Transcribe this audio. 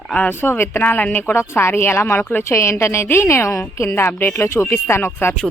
So విత్తనాలన్నీ కూడా ఒకసారి ఎలా మొలకలు వచ్చాయి ఏంటనేది నేను కింద అప్డేట్లో చూపిస్తాను, ఒకసారి.